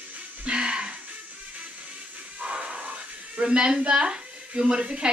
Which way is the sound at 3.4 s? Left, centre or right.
Right.